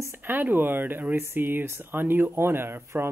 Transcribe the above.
Edward receives a new owner from